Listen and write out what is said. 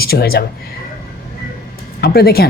হয়ে যাবে। আপনি দেখেন।